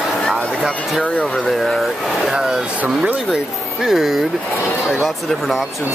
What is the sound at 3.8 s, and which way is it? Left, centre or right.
Speech, centre.